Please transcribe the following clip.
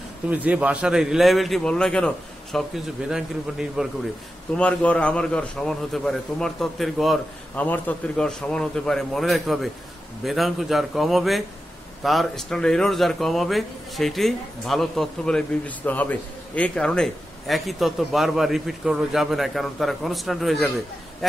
তুমি যে ভাষার রিলায়েবিলিটি বল না কেন, সবকিছু ভেদাঙ্কের উপর নির্ভর করে। তোমার গড় আমার গড় সমান হতে পারে, তোমার তথ্যের গড় আমার তথ্যের গড় সমান হতে পারে। মনে রাখতে হবে, ভেদাঙ্ক যার কম হবে, তার স্ট্যান্ডার্ড এরর যার কম হবে, সেইটি ভালো তথ্য বলে বিবেচিত হবে। এই কারণে একই তথ্য বারবার রিপিট করানো যাবে না, কারণ তারা কনস্ট্যান্ট হয়ে যাবে।